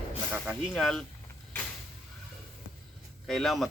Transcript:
Nakakahingal. Kailangan.